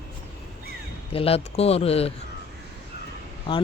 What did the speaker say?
எல்லாத்துக்கும் ஒரு.